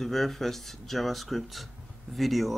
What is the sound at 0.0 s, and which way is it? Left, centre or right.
Speech, centre.